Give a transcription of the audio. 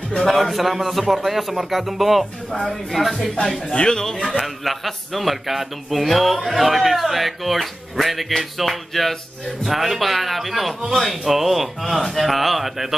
Maraming salamat sa suporta niyo sa Markadong Bungo. Yun oh, ang lakas no, Markadong Bungo, Boy Beats Records, Renegade Soldiers. Ano pa hanapin mo? Oo. Oo, at ito.